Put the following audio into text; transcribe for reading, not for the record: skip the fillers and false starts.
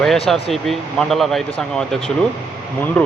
వైఎస్ఆర్సీపీ మండల రైతు సంఘం అధ్యక్షులు ముండ్రు.